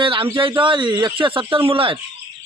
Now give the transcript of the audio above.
आमच्या इथं 170 मुलं आहेत.